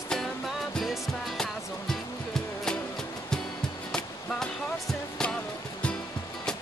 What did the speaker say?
Time I place my eyes on you, girl, my heart said follow through.